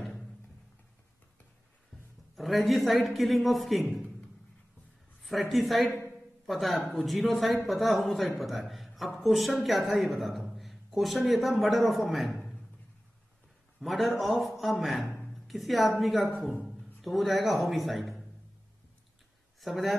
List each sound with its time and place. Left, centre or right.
0.0 s music: centre
2.3 s a man's voice: centre
5.2 s a man's voice: centre
13.7 s a man's voice: centre
15.1 s a sound: centre
16.0 s a man's voice: centre
19.6 s a man's voice: centre